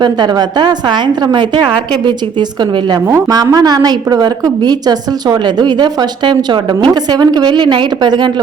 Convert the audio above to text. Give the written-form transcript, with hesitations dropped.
తర్వాత సాయంత్రం అయితే ఆర్కే బీచ్ కి తీసుకుని వెళ్ళాము. మా అమ్మ నాన్న ఇప్పటి వరకు బీచ్ అస్సలు చూడలేదు, ఇదే ఫస్ట్ టైం చూడడము. ఇంకా 7 కి వెళ్ళి నైట్ 10 గంటల.